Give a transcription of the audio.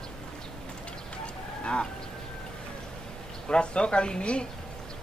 Nah, kuraso kali ini.